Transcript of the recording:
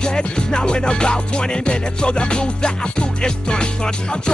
Dead now in about 20 minutes, so the clues that I suit is done, son. I'm